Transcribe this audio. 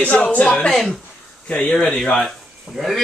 It's your turn. Him. Okay, you're ready, right? You ready?